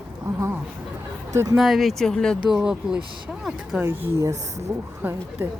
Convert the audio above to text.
Ага. Тут навіть оглядова площадка є, слухайте.